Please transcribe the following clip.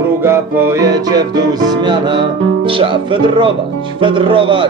Druga pojedzie w dół zmiana. Trzeba fedrować, fedrować.